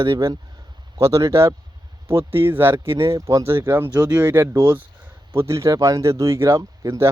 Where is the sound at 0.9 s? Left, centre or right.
Right.